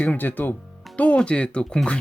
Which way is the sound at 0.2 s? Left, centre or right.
Left.